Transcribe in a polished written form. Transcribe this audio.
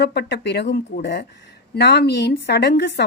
கூறப்பட்ட பிறகும் கூட நாம் ஏன் சடங்கு